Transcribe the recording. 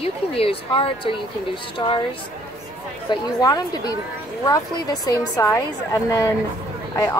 You can use hearts or you can do stars, but you want them to be roughly the same size. And then I